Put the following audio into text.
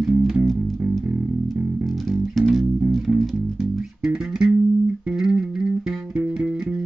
(no speech)